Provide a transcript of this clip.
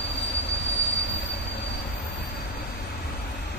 (no speech)